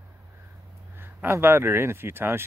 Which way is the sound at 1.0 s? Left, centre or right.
Right.